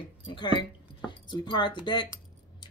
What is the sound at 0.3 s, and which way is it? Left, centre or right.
Speech, centre.